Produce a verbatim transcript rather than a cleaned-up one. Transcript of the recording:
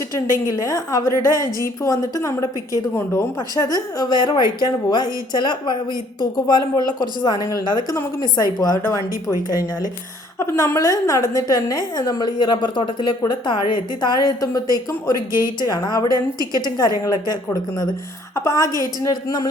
ട്ടുണ്ടെങ്കിൽ അവരുടെ ജീപ്പ് വന്നിട്ട് നമ്മുടെ പിക്ക് ചെയ്ത് കൊണ്ടുപോകും. പക്ഷെ അത് വേറെ വഴിക്കാണ് പോവുക. ഈ ചില ഈ തൂക്കുപാലം പോലുള്ള കുറച്ച് സാധനങ്ങളുണ്ട്, അതൊക്കെ നമുക്ക് മിസ്സായി പോകും അവരുടെ വണ്ടി പോയി കഴിഞ്ഞാൽ. അപ്പം നമ്മൾ നടന്നിട്ട് തന്നെ നമ്മൾ ഈ റബ്ബർ തോട്ടത്തിലെ കൂടെ താഴെ എത്തി. താഴെ എത്തുമ്പോഴത്തേക്കും ഒരു ഗേറ്റ് കാണാം. അവിടെയാണ് ടിക്കറ്റും കാര്യങ്ങളൊക്കെ കൊടുക്കുന്നത്. അപ്പോൾ ആ ഗേറ്റിന്റെ അടുത്ത് നമ്മൾ.